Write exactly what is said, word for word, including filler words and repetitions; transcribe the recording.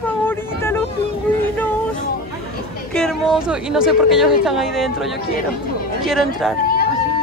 Favorita, los pingüinos. Qué hermoso. Y no sé por qué ellos están ahí dentro. Yo quiero, quiero entrar.